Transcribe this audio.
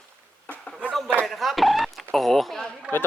ไม่ต้องเบรกนะครับ โอ้โห ไม่